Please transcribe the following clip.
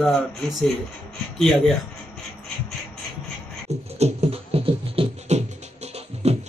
ढंग से किया गया।